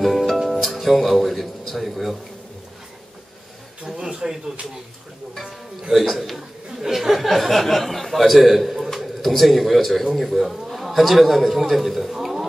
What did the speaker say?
형하고 이렇게 사이고요. 두 분 사이도 좀 설명. 이 사이? 아, 제 동생이고요. 제가 형이고요. 한 집에 사는 형제입니다.